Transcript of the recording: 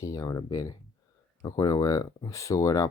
သ့ၣ်ညါဝဲတဘ့ၣ်န့ၣ်, အဃိန့ၣ် အဝဲစိာ်ဝဲဒၣ်